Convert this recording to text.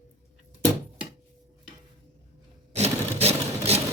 (no speech)